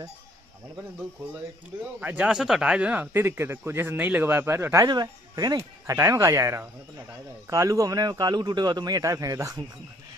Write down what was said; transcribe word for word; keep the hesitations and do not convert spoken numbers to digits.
हमारे पास दो खोल एक टूट गया। जा से तो हटाए दो ना, तेरी दिक्कत है जैसे नहीं लगवाया पैर हटाए दो भाई, ठीक है नहीं हटाए में कहा जा रहा। हमारे पास हटाए। कालू को हमने कालू को टूटेगा तो मैं हटाए फेंक था।